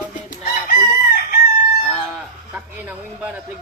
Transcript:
Na kulit. Takin ang wing van at leg.